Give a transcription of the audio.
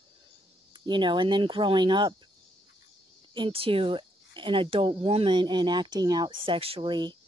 You know, and then growing up into an adult woman and acting out sexually.